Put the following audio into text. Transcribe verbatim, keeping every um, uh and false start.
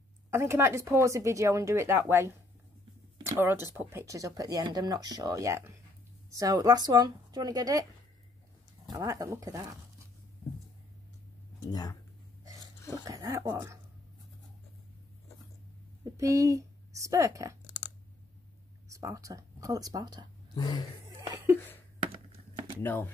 I think I might just pause the video and do it that way. Or I'll just put pictures up at the end, I'm not sure yet. So, last one. Do you want to get it? I like the look of that. Yeah. Look at that one. The P. Spurka. Sparta. Call it Sparta. No.